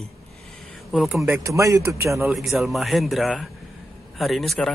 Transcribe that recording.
Welcome back to my YouTube channel Ikhzal Mahendra. Hari ini sekarang